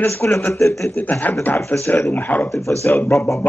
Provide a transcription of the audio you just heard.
الناس كلها تتحدث عن الفساد ومحاربة الفساد.